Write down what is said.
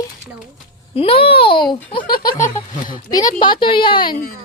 No. No! Peanut butter yan.